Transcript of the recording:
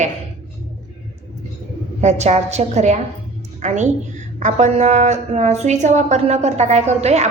ह्या चार चकऱ्या आणि आपण सुईचा वापर न करता काय करतोय?